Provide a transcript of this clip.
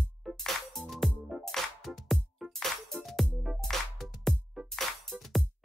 (no speech)